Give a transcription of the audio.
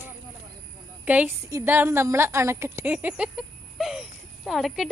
Guys, ഇതാണ് നമ്മളെ അണക്കെട്ട്. അണക്കെട്ട്.